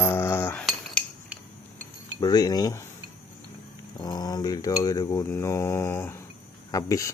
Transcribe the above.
Brek ni, bilo kito guno habih.